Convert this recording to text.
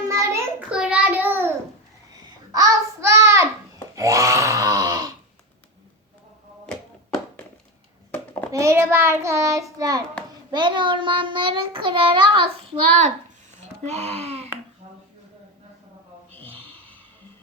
Ormanların kralı. Aslan. Merhaba arkadaşlar. Ben ormanların kralı aslan.